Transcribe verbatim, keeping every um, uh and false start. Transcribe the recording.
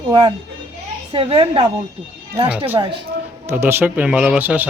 One seven double two লাস্টে আচ্ছা। বাইশ। তো দর্শক, প্রেম ভালোবাসা।